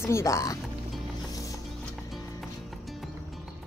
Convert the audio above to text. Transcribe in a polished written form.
습니다.